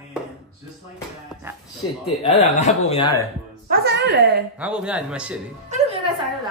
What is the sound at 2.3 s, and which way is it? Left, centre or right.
Speech, centre.